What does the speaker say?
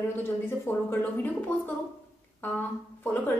रहे हो तो जल्दी से फॉलो कर लो, वीडियो को पॉज करो, फॉलो कर।